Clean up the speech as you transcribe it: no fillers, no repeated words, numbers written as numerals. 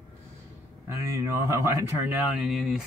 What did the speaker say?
I don't even know if I want to turn down any of these.